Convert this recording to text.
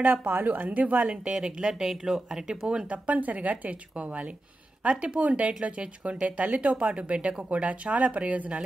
పాలు అందివ్వాలంటే రెగ్యులర్ డైట్లో అరటి పువ్వును తప్పనిసరిగా చేర్చుకోవాలి. అరటి పువ్వును డైట్లో చేర్చుకుంటే తల్లితో పాటు బిడ్డకు కూడా చాలా ప్రయోజనాలు.